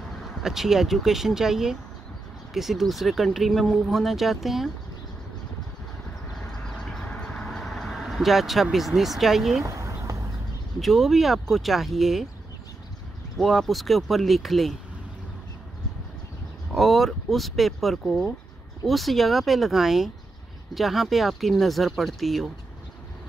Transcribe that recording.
अच्छी एजुकेशन चाहिए, किसी दूसरे कंट्री में मूव होना चाहते हैं, या अच्छा बिजनेस चाहिए, जो भी आपको चाहिए वो आप उसके ऊपर लिख लें और उस पेपर को उस जगह पे लगाएं जहाँ पे आपकी नज़र पड़ती हो।